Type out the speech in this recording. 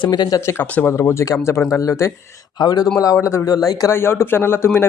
मी त्यांच्या आजचे कापसे बाजारभाव जे की आमच्यापर्यंत आलेले होते. हा व्हिडिओ तुम्हाला आवडला तर व्हिडिओ लाईक करा. यूट्यूब चॅनलला तुम्ही.